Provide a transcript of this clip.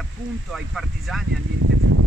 Appunto ai partigiani, agli.